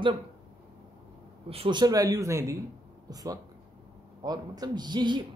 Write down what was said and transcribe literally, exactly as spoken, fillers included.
मतलब social values नहीं दी उस वक्त। और मतलब यही।